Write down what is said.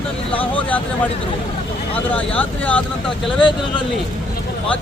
ಲಾಹೋರ್ ಯಾತ್ರೆ ಮಾಡಿದರು. ಆದರೆ ಆ ಯಾತ್ರೆ ಆದ ನಂತರ ಕೆಲವೇ ದಿನಗಳಲ್ಲಿ.